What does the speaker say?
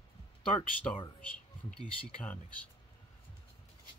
Dark Stars from DC Comics.